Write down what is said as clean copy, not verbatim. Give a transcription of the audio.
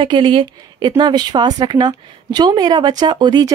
के लिए इतना विश्वास रखना। जो मेरा बच्चा उदी।